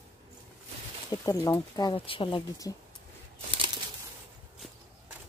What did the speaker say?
କେତେ ଲଙ୍କା ଗଛ ଲାଗିଛି।